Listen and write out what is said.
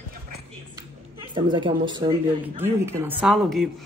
Estamos aqui almoçando, eu, o Guigui, o Rick tá na sala, o Gui.